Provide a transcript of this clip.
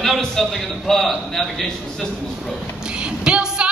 I noticed something in the pod. The navigational system was broken. Bill.